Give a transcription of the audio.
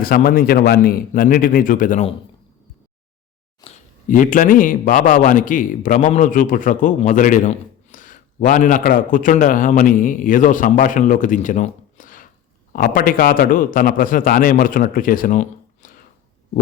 సంబంధించిన వాణ్ణి నన్నింటినీ చూపెదను. ఇట్లని బాబా వానికి బ్రహ్మమును చూపుటకు మొదలెడెను. వానిని అక్కడ కూర్చుండమని ఏదో సంభాషణలోకి దించెను. అప్పటికాతడు తన ప్రశ్న తానే మర్చునట్లు చేసెను.